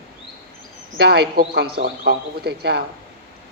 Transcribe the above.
ได้พบคำสอนของพระพุทธเจ้า